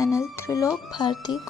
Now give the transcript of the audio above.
Channel Trilok Bharti.